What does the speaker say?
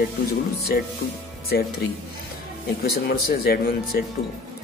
Z2 Z2 Z3 equation મળશે, Z1 Z2.